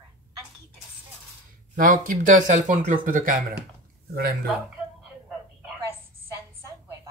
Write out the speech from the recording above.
And keep it still. Now keep the cell phone close to the camera. What I'm doing. Welcome to MobiCam. Press send Soundwave.